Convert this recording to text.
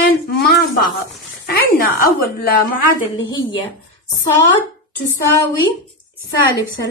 مع بعض. عندنا أول معادلة اللي هي صاد تساوي سالب.